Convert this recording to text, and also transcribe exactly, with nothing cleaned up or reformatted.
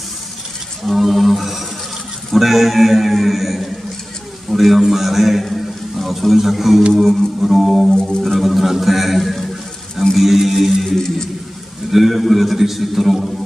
어, 올해, 올해 연말에 어, 좋은 작품으로 여러분들한테 연기를 보여드릴 수 있도록.